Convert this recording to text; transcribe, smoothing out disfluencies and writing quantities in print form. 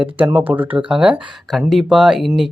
வெறித்தனமாக போட்டுட்ருக்காங்க. கண்டிப்பாக இன்னைக்கு.